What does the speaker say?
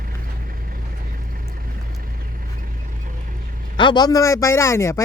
เอาบอมทำไมไปได้เนี่ยไป